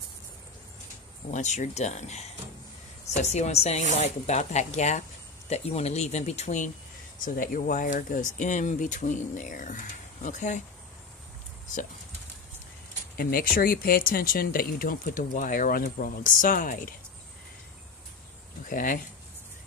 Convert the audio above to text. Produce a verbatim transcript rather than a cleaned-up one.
Once you're done. So see what I'm saying, like about that gap that you want to leave in between so that your wire goes in between there. Okay? So, and make sure you pay attention that you don't put the wire on the wrong side. Okay?